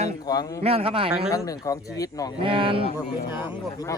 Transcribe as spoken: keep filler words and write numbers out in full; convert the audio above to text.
ของ แม่นครับอ้าย ครั้งหนึ่งของชีวิตน้อง แม่น บ่เป็นหยังบ่เป็นหยัง